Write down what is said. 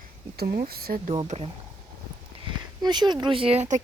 І тому все добре. Ну що ж, друзі, так.